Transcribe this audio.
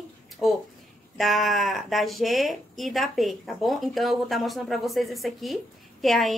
ou da G e da P, tá bom? Então, eu vou estar mostrando pra vocês esse aqui, que é a